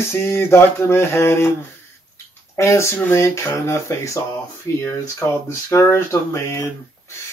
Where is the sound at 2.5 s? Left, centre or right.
Left.